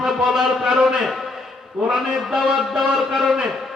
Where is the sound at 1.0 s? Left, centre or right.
Centre.